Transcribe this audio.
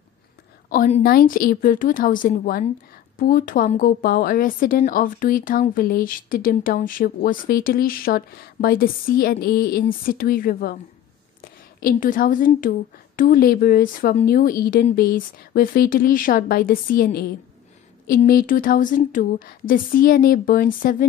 On 9th April 2001, Pu Thuam Gopao, a resident of Tuithang village, Tidim Township, was fatally shot by the CNA in Sittwe River. In 2002, two laborers from New Eden Base were fatally shot by the CNA. In May 2002, the CNA burned 7